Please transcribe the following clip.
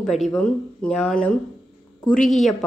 வடிவம் ஞானம், குறுகிய.